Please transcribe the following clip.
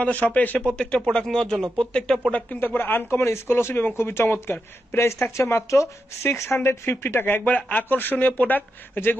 আমাদের শপে এসে প্রত্যেকটা প্রোডাক্ট নেওয়ার জন্য। প্রত্যেকটা প্রোডাক্ট কিন্তু একবার আনকমন, এক্সক্লুসিভ এবং খুবই চমৎকার। প্রাইস থাকছে মাত্র 650 টাকা। একবার আকর্ষণীয় প্রোডাক্ট। যেগুলো।